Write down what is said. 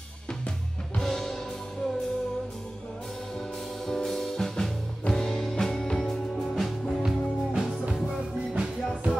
Seperti biasa.